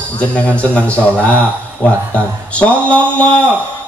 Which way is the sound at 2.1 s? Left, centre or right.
Centre.